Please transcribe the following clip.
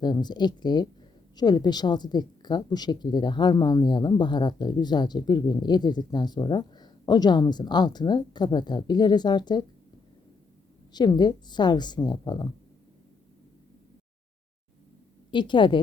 Ekleyip şöyle 5-6 dakika bu şekilde de harmanlayalım. Baharatları güzelce birbirine yedirdikten sonra ocağımızın altını kapatabiliriz artık. Şimdi servisini yapalım. 2 adet.